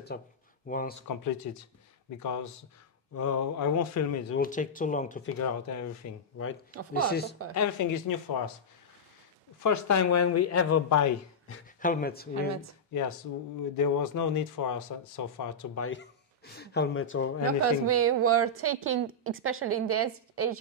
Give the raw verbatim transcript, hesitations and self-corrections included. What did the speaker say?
Setup once completed, because uh, I won't film it. It will take too long to figure out everything, right? This is Of course, of course. Everything is new for us. First time when we ever buy helmets. We, Helmets. Yes, w- there was no need for us uh, so far to buy helmets or No, because anything. We were taking, especially in the H.